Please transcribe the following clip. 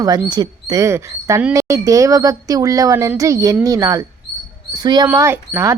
வஞ்சித்து தன்னை தேவபக்தி உள்ளவனென்று எண்ணினாள். சுயமாய் நான்.